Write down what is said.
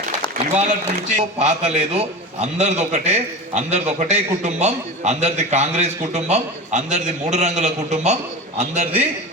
ఇవాళ నుంచి పాత లేదు, అందరిది ఒకటే, అందరిది ఒకటే కుటుంబం, అందరిది కాంగ్రెస్ కుటుంబం, అందరిది మూడు రంగుల కుటుంబం, అందరిది.